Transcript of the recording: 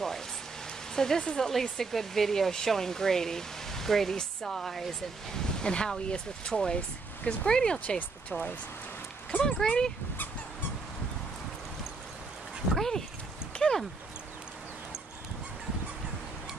Toys. So this is at least a good video showing Grady, Grady's size and how he is with toys. Because Grady will chase the toys. Come on, Grady. Grady, get him.